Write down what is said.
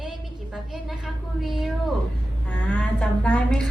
มีกี่ประเภทนะคะครูวิว จำได้ไหม